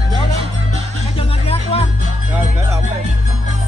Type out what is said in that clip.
Vô đi. Cái chân anh rát quá. Rồi khởi động đi.